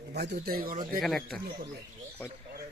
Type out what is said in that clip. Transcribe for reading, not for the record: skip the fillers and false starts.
এখানে একটা।